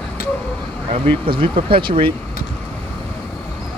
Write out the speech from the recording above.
And because we perpetuate.